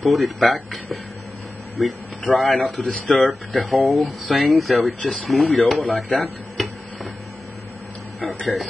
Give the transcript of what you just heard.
Put it back. We try not to disturb the whole thing, so we just move it over like that. Okay.